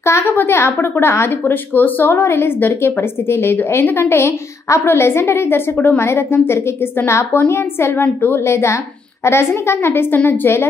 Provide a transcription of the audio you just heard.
కాకపోతే అప్పుడు కూడా ఆదిపురుష్ కు సోలో రిలీజ్ దొరికే పరిస్థితి లేదు. ఎందుకంటే అప్పుడు లెజెండరీ దర్శకుడు మణిరత్నం తెరకెక్కిస్తున్న పొన్నియిన్ సెల్వన్ 2 లేదా రజనీకాంత్ నటిస్తున్న జైలర్.